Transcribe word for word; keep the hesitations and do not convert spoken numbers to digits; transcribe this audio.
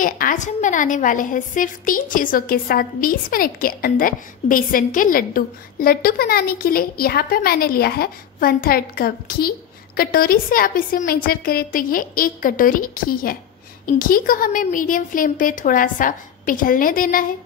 आज हम बनाने वाले हैं सिर्फ तीन चीज़ों के साथ बीस मिनट के अंदर बेसन के लड्डू। लड्डू बनाने के लिए यहाँ पे मैंने लिया है one third cup घी। कटोरी से आप इसे मेजर करें तो ये एक कटोरी घी है। घी को हमें मीडियम फ्लेम पे थोड़ा सा पिघलने देना है।